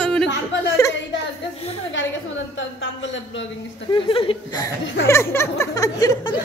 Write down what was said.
মানে। তারপরে blogging start.